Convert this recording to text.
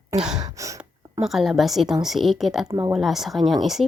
Makalabas itong si Ikit at mawala sa kanyang isip.